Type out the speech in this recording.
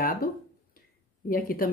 E aqui também.